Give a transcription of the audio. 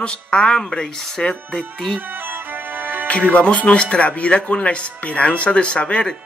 Hambre y sed de ti. Que vivamos nuestra vida con la esperanza de saber.